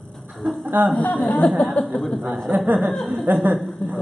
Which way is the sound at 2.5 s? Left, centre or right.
Right.